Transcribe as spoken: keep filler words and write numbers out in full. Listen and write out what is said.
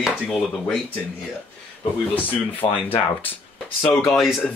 All of the weight in here, but we will soon find out. So guys,